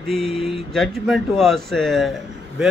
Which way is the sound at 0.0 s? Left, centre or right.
Centre.